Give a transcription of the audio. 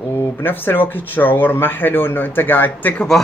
وبنفس الوقت شعور ما حلو انه انت قاعد تكبر.